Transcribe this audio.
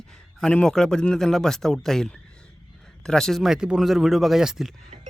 आणि मोकळ्या पद्धतीनं त्यांना बसता उठता येईल. तर अशीच माहितीपूर्ण जर व्हिडिओ बघायचे असतील.